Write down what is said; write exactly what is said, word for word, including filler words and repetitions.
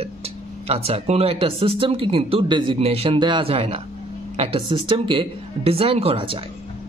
আচ্ছা, কোনো একটা সিস্টেমকে কিন্তু ডেজিগনেশন দেওয়া যায় না, একটা সিস্টেমকে ডিজাইন করা যায়।